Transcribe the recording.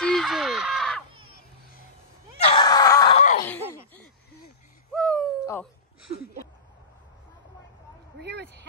Season. Oh. We're here with